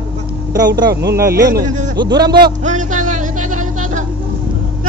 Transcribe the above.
ఉట్రా ఉట్రా, నువ్వు లేను, నువ్వు దూరం పో.